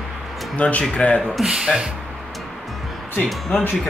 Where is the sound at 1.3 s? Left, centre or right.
Centre.